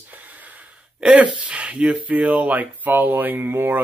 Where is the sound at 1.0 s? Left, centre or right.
Centre.